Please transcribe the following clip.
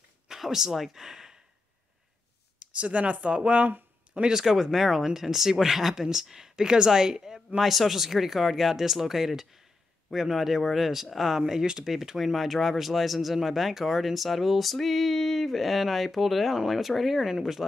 I was like, so then I thought, well, let me just go with Maryland and see what happens, because my social security card got dislocated. We have no idea where it is. It used to be between my driver's license and my bank card inside of a little sleeve, and I pulled it out. I'm like, what's right here? And it was